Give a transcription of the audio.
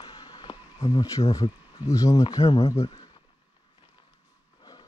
I'm not sure if it was on the camera, but.